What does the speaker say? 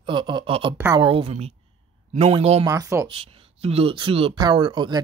power over me, knowing all my thoughts through the power that